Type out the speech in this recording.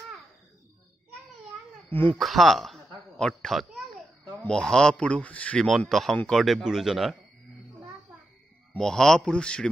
মুখা অৰ্থাৎ মহাপুৰুষ শ্ৰীমন্ত শংকৰদেৱ গুৰুজনাৰ মহাপুৰুষ শ্ৰী।